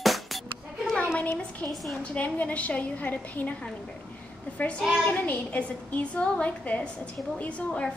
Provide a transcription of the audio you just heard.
Hello, my name is Casey, and today I'm going to show you how to paint a hummingbird. The first thing you're going to need is an easel like this, a table easel or a